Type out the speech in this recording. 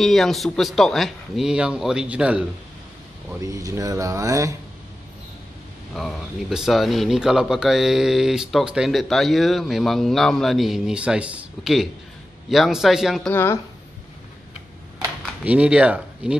Yang super stock eh. Ni yang original. Original lah eh. Ha, ni besar ni. Ni kalau pakai stock standard tire memang ngam lah ni. Ni size. Okey. Yang size yang tengah, ini dia. Ini.